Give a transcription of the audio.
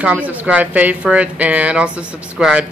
Comment, subscribe, favorite, and also subscribe.